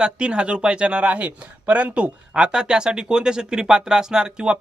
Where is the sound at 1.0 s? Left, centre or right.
Right.